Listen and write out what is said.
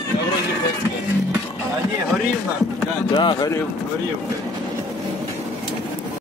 Я вроде без, блядь. А ні, горів нахуй, дядь. Да, горів. Горів, блядь.